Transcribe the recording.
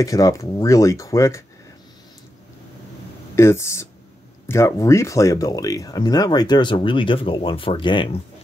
Pick it up really quick. It's got replayability. I mean, that right there is a really difficult one for a game.